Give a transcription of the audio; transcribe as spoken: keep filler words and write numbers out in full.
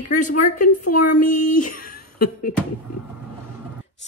Working for me.